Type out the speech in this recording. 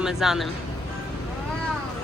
Parmezanem.